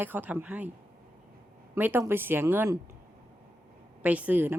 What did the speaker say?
เขาทำให้ ไม่ต้องไปเสียเงิน ไปซื้อนำ